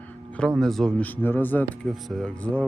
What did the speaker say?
Крани, зовнішні розетки, все як завжди.